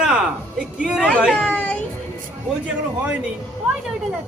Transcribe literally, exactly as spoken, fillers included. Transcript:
না, এ কি রে ভাই, বলছি এখনো হয়নি। ওইটা ওইটা।